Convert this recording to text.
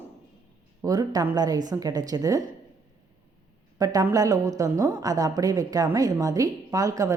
ஒரு டம்ளர் ஐஸும் கிடச்சிது. இப்போ டம்ளரில் ஊற்றந்தும் அதை அப்படியே வைக்காமல் இது மாதிரி பால் கவர்.